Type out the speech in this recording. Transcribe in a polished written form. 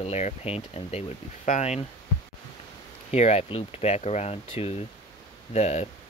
Layer of paint and they would be fine. Here I've looped back around to the